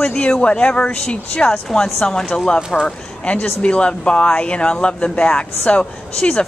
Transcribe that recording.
With you, whatever. She just wants someone to love her and just be loved by, you know, and love them back. So she's a